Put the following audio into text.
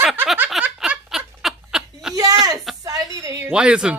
Yes, I need to hear Why isn't